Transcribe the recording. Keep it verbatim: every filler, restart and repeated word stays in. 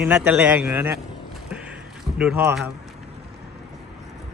นี่น่าจะแรงอยู่นะเนี่ย ดูท่อครับ